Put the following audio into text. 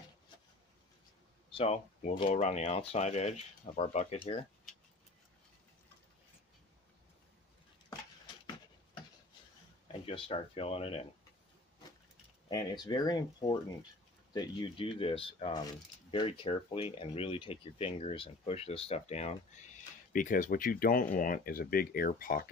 So we'll go around the outside edge of our bucket here and just start filling it in. And it's very important that you do this very carefully and really take your fingers and push this stuff down, because what you don't want is a big air pocket.